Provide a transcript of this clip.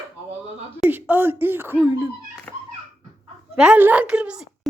Al ilk oyunun. Ver lan kırmızı.